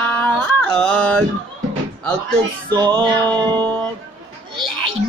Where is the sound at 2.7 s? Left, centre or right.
Centre.